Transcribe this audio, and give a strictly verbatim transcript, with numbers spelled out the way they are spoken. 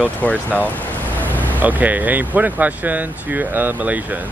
Tourist now. Okay, an important question to a Malaysian.